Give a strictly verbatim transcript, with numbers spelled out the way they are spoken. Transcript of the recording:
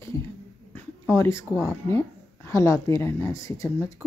और इसको आपने हिलाते रहना है ऐसे चम्मच को।